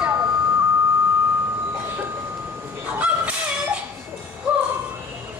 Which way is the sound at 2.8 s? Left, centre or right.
Centre.